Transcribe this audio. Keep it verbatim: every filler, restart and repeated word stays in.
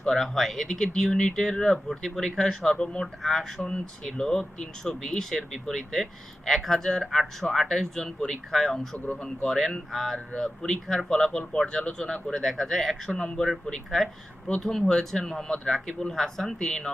করা হয়। এদিকে ডি ইউনিটের ভর্তি পরীক্ষায় সর্বমোট আসন ছিল তিনশো বিশ, এর বিপরীতে এক হাজার আটশো আঠাশ জন পরীক্ষায় অংশগ্রহণ করেন। আর পরীক্ষার ফলাফল পর্যালোচনা করে দেখা যায় একশো নম্বরের পরীক্ষায় প্রথম হয়েছেন মোহাম্মদ রাকিবুল হাসান, তিনি।